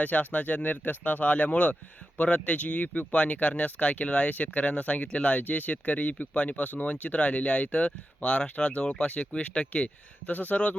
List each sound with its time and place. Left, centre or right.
0.0 s speech: left
4.3 s speech: left
5.4 s speech: left